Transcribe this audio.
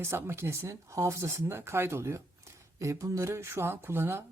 Hesap makinesinin hafızasında kaydoluyor. Bunları şu an kullanabiliriz.